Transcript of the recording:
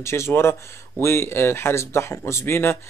سانشيز ورا، والحارس بتاعهم اوسبينا.